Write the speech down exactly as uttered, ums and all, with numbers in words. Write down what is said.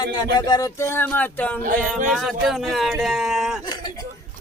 ಕರತೆ ಮತ್ತೊಂದೇ ಮಾತನಾಡ.